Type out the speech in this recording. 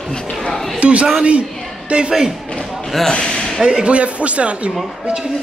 Touzani TV. Ja. Hey, ik wil jij voorstellen aan iemand. Weet je wie dit